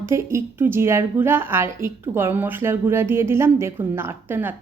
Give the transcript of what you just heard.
একটু জিরার গুঁড়া আর একটু গরম মশলার গুঁড়া দিয়ে দিলাম। দেখুন নাড়তে নাড়তে।